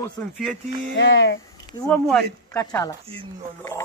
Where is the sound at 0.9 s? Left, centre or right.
Left.